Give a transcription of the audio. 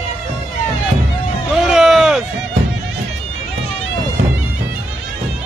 تونس.